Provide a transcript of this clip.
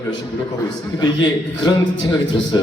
열심히 노력하고 있습니다. 근데 이게 그런 생각이 들었어요.